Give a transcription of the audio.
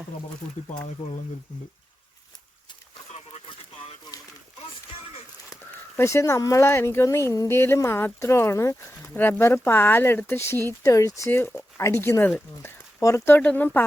റബ്ബറൊക്കെ വെട്ടി പാലൊക്കെ വെള്ളം കിടക്കുന്നുണ്ട്. പക്ഷെ എനിക്കൊന്ന് ഇന്ത്യയിൽ മാത്രമാണ് റബ്ബർ പാലെടുത്ത് ഷീറ്റ് ഒഴിച്ച് അടിക്കുന്നത്. പുറത്തോട്ടൊന്നും.